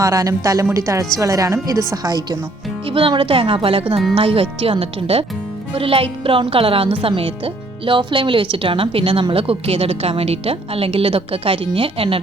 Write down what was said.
മാറാനും തലമുടി തഴച്ചു വളരാനും ഇത് സഹായിക്കുന്നു. ഇപ്പോൾ നമ്മുടെ തേങ്ങാപ്പാലൊക്കെ നന്നായി വറ്റി വന്നിട്ടുണ്ട്. ഒരു ലൈറ്റ് ബ്രൗൺ കളറാവുന്ന സമയത്ത് ലോ ഫ്ലെയിമിൽ വെച്ചിട്ടാണ് പിന്നെ നമ്മൾ കുക്ക് ചെയ്തെടുക്കാൻ വേണ്ടിയിട്ട്, അല്ലെങ്കിൽ ഇതൊക്കെ കരിഞ്ഞ് എണ്ണ.